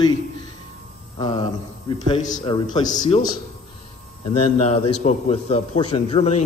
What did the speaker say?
Replace seals. And then they spoke with Porsche in Germany.